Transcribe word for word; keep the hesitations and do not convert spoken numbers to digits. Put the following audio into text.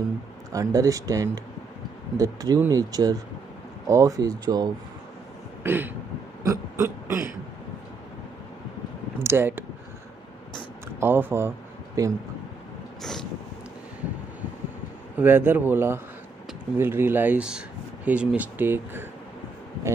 Understand the true nature of his job, that of a pimp. Whether Bhola will realize his mistake.